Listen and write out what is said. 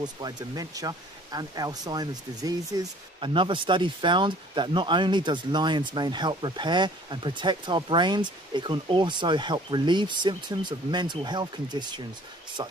By dementia and Alzheimer's diseases. Another study found that not only does lion's mane help repair and protect our brains, it can also help relieve symptoms of mental health conditions such